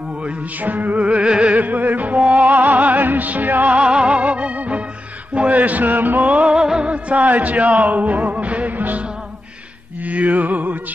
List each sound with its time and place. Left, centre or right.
0.2 s music: right
1.0 s music: right
1.6 s music: right
3.7 s music: right
5.3 s speech: right
6.5 s music: centre; by 9.0 s right
10.0 s music: right